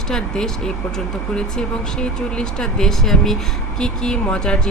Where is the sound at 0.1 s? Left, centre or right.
Centre.